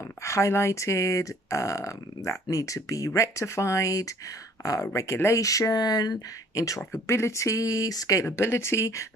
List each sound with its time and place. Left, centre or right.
0.2 s speech: left
4.9 s speech: left